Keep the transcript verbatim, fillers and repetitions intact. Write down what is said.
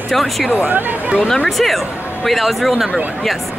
Don't shoot alone. Rule number two. Wait, that was rule number one. Yes.